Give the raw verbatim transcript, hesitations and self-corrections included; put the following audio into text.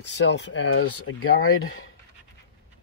Itself as a guide.